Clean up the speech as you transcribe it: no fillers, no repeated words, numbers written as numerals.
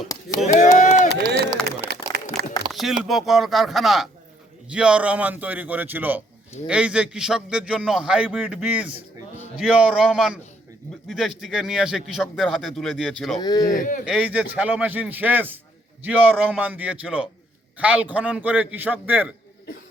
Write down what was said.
Saudi আরবে। শিল্প কলকারখানা জিয়াউর রহমান তৈরি করেছিল। এই যে কৃষকদের জন্য হাইব্রিড বীজ জিয়াউর রহমান বিদেশ থেকে নিয়ে এসে কৃষকদের হাতে তুলে দিয়েছিল। এই যে শ্যালো মেশিন সেচ জিয়াউর রহমান দিয়েছিল। খাল খনন করে কৃষকদের।